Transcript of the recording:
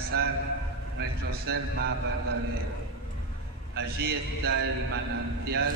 Nuestro ser más verdadero. Allí está el manantial.